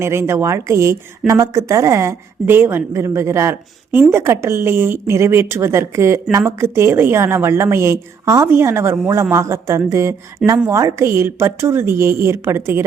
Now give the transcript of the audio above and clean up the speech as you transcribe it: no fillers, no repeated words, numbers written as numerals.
நிறைந்த வாழ்க்கையை நமக்கு தர தேவன் விரும்புகிறார். இந்த கட்டளையை நிறைவேற்றுவதற்கு நமக்கு தேவையான வல்லமையை ஆவியானவர் மூலமாக தந்து நம் வாழ்க்கையில் பற்றுறுதியை ஏற்படுத்துகிறார்.